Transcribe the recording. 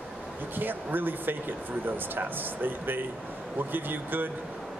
You can't really fake it through those tests. They will give you good